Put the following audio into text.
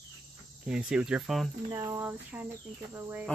Can you see it with your phone? No, I was trying to think of a way.